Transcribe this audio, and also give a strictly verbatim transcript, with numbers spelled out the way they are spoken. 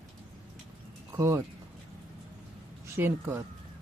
खत, शेणखत.